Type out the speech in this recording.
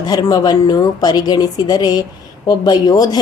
ಧರ್ಮವನ್ನು ಪರಿಗಣಿಸಿದರೆ ಒಬ್ಬ ಯೋಧ.